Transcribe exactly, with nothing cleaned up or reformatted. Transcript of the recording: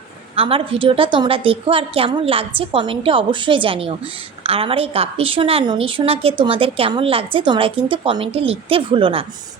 আমার ভিডিওটা তোমরা দেখো আর কেমন লাগছে কমেন্টে অবশ্যই জানিও। আর আমার এই গাপ্পি সোনা আর ননি সোনাকে তোমাদের কেমন লাগছে তোমরা কিন্তু কমেন্টে লিখতে ভুলো না।